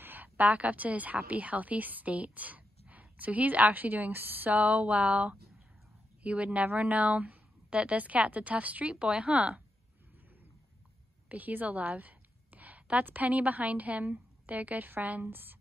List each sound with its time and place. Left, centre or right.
0.0 s a woman's voice: right
8.9 s speech: centre
11.2 s a sound: right
13.0 s a woman's voice: right
15.2 s a woman's voice: right